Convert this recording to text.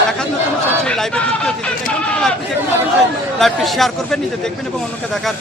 দেখানোর জন্য সরাসরি লাইভে যুক্ত হয়েছি। যেখান থেকে লাইভটি দেখবেন অবশ্যই লাইভটি শেয়ার করবেন, নিজে দেখবেন এবং অন্যকে দেখার।